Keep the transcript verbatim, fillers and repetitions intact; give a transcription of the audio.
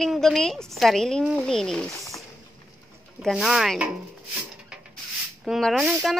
Dumi, sariling linis. Ganon. Kung marunong ka.